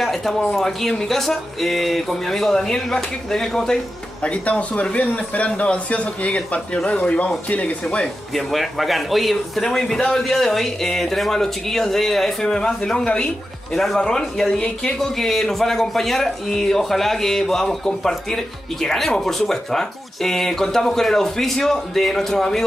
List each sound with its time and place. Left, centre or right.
0.0 s a sound: centre
0.5 s a man's voice: centre; by 8.1 s left
8.4 s a man's voice: centre